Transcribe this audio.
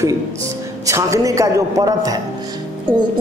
छांकने का जो परत है।